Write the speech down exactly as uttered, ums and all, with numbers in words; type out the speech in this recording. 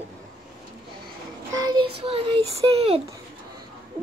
That is what I said.